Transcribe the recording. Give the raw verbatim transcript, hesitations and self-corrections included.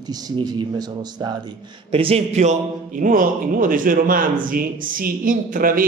Moltissimi film sono stati. Per esempio, in uno, in uno dei suoi romanzi si intravede